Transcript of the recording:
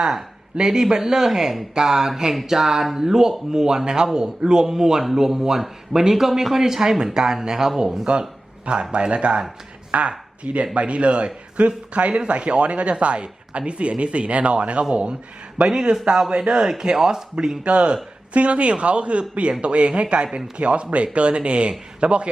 Lady Butler แห่งการแห่งจานรวบมวลนะครับผมรวมมวลรวมมวลใบนี้ก็ไม่ค่อยได้ใช้เหมือนกันนะครับผมก็ผ่านไปแล้วกัน อ่ะ ทีเด็ดใบนี้เลย คือใครเล่นสาย Chaos นี่ก็จะใส่อันนี้สี่อันนี้สี่แน่นอนนะครับผม ใบนี้คือ Star Vader Chaos Bringer ซึ่งหน้าที่ของเขาก็คือเปลี่ยนตัวเองให้กลายเป็น Chaos Breaker นั่นเอง แล้วพอ